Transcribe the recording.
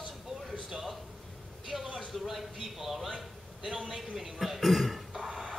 Borders, dog. PLR's the right people, all right? They don't make them any righter.